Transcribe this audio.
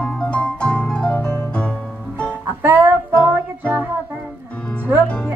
I fell for your jive and I took you.